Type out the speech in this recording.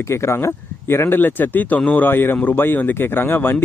கேட்குறாங்க. 2,90,000 ரூபாய் வந்து கேட்குறாங்க. வண்டி.